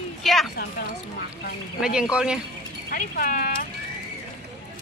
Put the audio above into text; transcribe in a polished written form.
Ya. Sampai langsung makan. Nah, jengkolnya. Arifah.